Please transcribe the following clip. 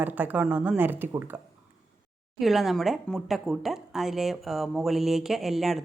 വരത്തക്കവണ്ണം ഒന്ന് നിരത്തി കൊടുക്കുക. ബാക്കിയുള്ള നമ്മുടെ മുട്ടക്കൂട്ട് അതിലെ മുകളിലേക്ക് എല്ലായിടത്തും.